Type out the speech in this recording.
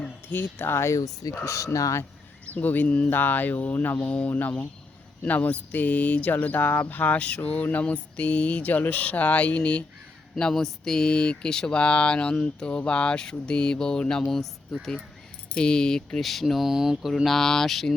ধীতায় শ্রীকৃষ্ণায় গোবিন্দায় নমো নমো। নমস্তে জলদাভাস, নমস্তে জলশায়িনে, নমস্তে কেশবানন্ত বাসুদেব নমস্তুতে। হে কৃষ্ণ করুণা।